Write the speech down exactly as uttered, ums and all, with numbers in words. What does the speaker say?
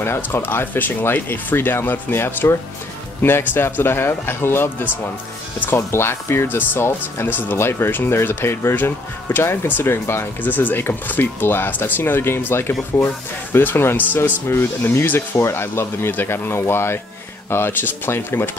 Out. It's called iFishing Lite, a free download from the App Store. Next app that I have, I love this one. It's called Blackbeard's Assault, and this is the light version. There is a paid version, which I am considering buying because this is a complete blast. I've seen other games like it before, but this one runs so smooth, and the music for it, I love the music. I don't know why. Uh, it's just playing pretty much.